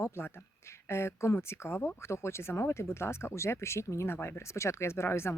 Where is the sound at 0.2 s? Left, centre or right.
Left.